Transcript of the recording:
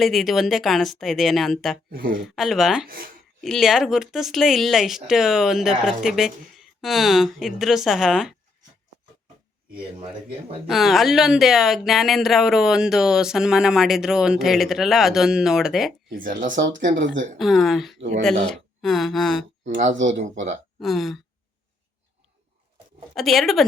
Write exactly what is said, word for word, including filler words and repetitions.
ಇದು ಒಂದೇ ಕಾಣಿಸ್ತಾ ಇದೆಯೇನೋ ಅಂತ ಅಲ್ವಾ? ಇಲ್ಲಿ ಯಾರು ಗುರ್ತಿಸ್ಲೇ ಇಲ್ಲ ಇಷ್ಟು ಒಂದು ಪ್ರತಿಭೆ ಹಾಂ ಇದ್ರೂ ಸಹ. ಏನ್ ಮಾಡಕ್ಕೆ? ಆ, ಅಲ್ಲೊಂದು ಜ್ಞಾನೇಂದ್ರ ಅವರು ಒಂದು ಸನ್ಮಾನ ಮಾಡಿದ್ರು ಅಂತ ಹೇಳಿದ್ರಲ್ಲ, ಅದೊಂದು ನೋಡಿದೆ. ಇದೆಲ್ಲ ಸೌತ್ ಕೆನರದ್ದೇ. ಹಾಂ, ಇದೆಲ್ಲ ಹಾಂ ಹಾಂ. ಅದು ಪುರ. ಹಾಂ, ಅದು ಎರಡು ಬಂದಿದೆ.